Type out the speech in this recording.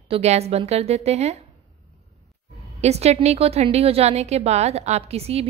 तो गैस बंद कर देते हैं। इस चटनी को ठंडी हो जाने के बाद आप किसी